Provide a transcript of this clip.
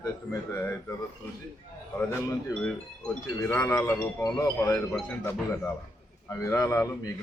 Estimate అవుతుందో చూసి ప్రజల నుంచి వచ్చే విరాళాల రూపంలో 15% డబ్బు కట్టాలి. ఆ విరాళాలు మీ.